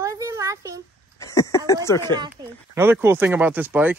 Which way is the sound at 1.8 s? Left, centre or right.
Centre.